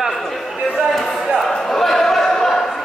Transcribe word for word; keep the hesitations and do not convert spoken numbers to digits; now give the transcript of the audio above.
Держали себя. Давай, давай, давай.